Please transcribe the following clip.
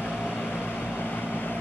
(no speech)